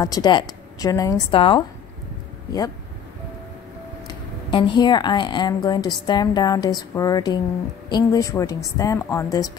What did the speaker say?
To that journaling style. Yep. And here I am going to stamp down this wording, English wording stamp on this